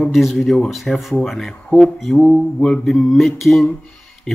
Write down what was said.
Hope this video was helpful, and I hope you will be making a